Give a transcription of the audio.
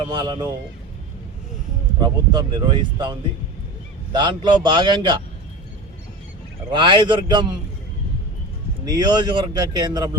కార్యక్రమాలను ప్రభుత్వం నిర్వహిస్తూ ఉంది. దాంట్లో భాగంగా రాయదుర్గం నియోజకవర్గ కేంద్రంలో.